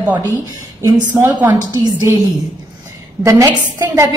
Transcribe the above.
Body in small quantities daily. The next thing that we